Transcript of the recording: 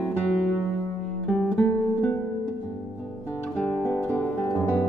(no speech)